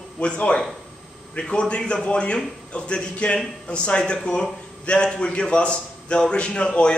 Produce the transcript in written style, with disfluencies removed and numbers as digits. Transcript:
With oil. Recording the volume of the decant inside the core, that will give us the original oil.